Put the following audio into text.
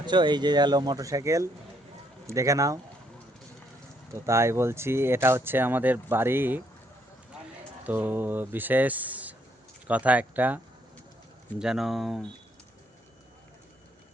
এই যে গেল মোটরসাইকেল, দেখে নাও। তো তাই বলছি, এটা হচ্ছে আমাদের বাড়ি। তো বিশেষ কথা একটা যেন।